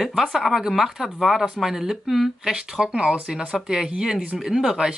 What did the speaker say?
Was er aber gemacht hat, war, dass meine Lippen recht trocken aussehen. Das habt ihr ja hier in diesem Innenbereich.